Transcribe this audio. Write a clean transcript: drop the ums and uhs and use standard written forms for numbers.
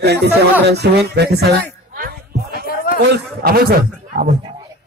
27 runs to win. 27. Amol sir, Amol.